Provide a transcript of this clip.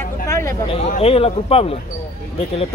Ella es la culpable de que le